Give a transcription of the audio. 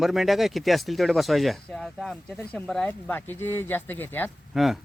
100 मेंढ्या काय किती असतील तेवढे बसवायच्या? आता आमच्या तरी 100 आहेत, बाकीचे जास्त घेतात. हां.